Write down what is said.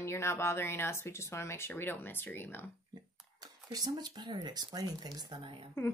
You're not bothering us. We just want to make sure we don't miss your email. You're so much better at explaining things than I am.